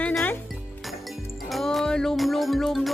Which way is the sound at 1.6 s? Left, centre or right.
Centre.